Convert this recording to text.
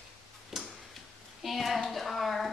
And our